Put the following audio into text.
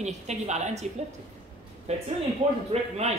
يحتاج يبقى على antiepileptic. ف it's really important to recognize.